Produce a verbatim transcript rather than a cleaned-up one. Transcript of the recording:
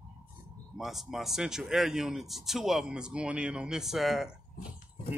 My, my central air units, two of them is going in on this side. Let me